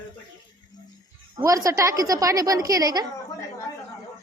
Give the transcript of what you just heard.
वरचं टाकीचं पाणी बंद केलंय का?